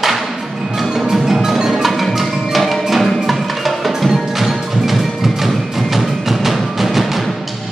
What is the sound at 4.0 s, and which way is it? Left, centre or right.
Tubular bells, centre.